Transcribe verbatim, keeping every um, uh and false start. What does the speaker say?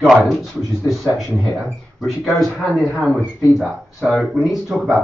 Guidance, which is this section here, which it goes hand in hand with feedback. So we need to talk about